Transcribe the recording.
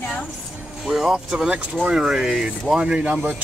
We're off to the next winery, winery number